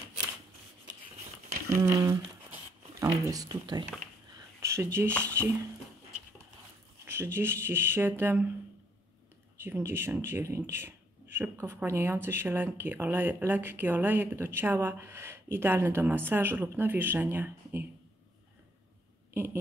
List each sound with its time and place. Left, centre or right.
1.7 s speech: right
4.6 s a sound: right
4.9 s speech: right
7.3 s speech: right
9.6 s speech: right
19.3 s a sound: right